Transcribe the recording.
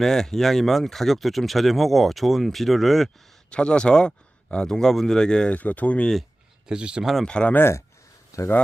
네, 이왕이면 가격도 좀 저렴하고 좋은 비료를 찾아서 농가분들에게 도움이 될 수 있으면 하는 바람에 제가.